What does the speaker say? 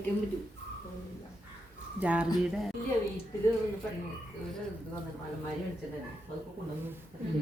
പറ്റും. ജാർവിയുടെ. ഇല്ല, വീട്ടില് ഒന്ന് പണി ഒരു ഇത് വന്നു, അലമാരി മേടിച്ചിട്ടുണ്ടായിരുന്നു. അതൊക്കെ കൊണ്ടുവന്നു.